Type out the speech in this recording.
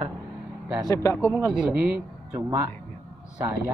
Dan di sini cuma saya.